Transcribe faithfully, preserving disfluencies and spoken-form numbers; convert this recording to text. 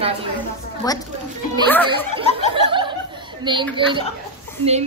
What? Name grade. Name grade. Name.